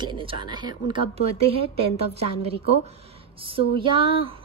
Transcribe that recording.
लेने जाना है। उनका बर्थडे है 10 जनवरी को। सो या।